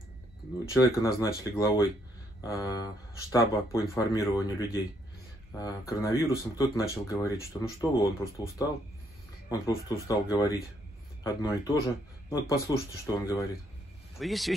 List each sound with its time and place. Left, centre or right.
0.7 s speech: centre
14.1 s speech: centre